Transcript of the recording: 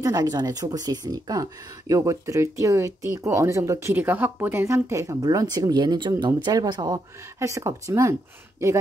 나기 전에 죽을 수 있으니까 요것들을 띄고 어느 정도 길이가 확보된 상태에서, 물론 지금 얘는 좀 너무 짧아서 할 수가 없지만 얘가.